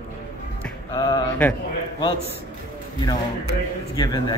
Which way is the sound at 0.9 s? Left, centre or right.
Centre.